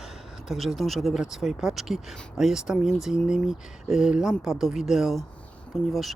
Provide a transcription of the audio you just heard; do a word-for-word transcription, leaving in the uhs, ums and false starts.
Także zdążę odebrać swoje paczki, a jest tam między innymi lampa do wideo, ponieważ